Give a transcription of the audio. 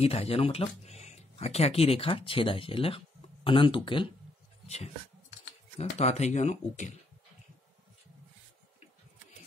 થાય છે, એનો મતલબ આખી આખી રેખા છેદાય છે, એટલે અનંત ઉકેલ છે. તો આ થઈ ગયો એનો ઉકેલ.